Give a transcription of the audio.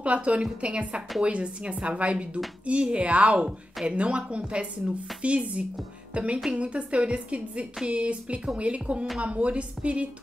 O platônico tem essa coisa, assim, essa vibe do irreal, não acontece no físico. Também tem muitas teorias que explicam ele como um amor espiritual.